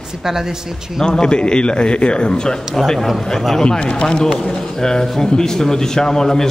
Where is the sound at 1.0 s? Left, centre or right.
Centre.